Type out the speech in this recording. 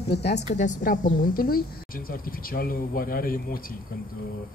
Plutească deasupra Pământului. Inteligența artificială oare are emoții când